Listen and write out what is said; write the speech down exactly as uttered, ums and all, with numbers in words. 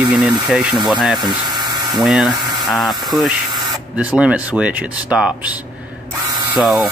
Give you an indication of what happens when I push this limit switch, it stops. So.